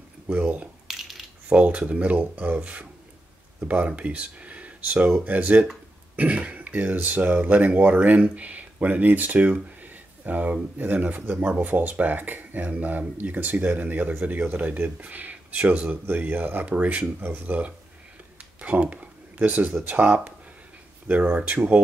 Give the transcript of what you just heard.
will fall to the middle of the bottom piece. So as it is letting water in when it needs to, and then the marble falls back. And you can see that in the other video that I did. It shows the operation of the pump. This is the top. There are two holes.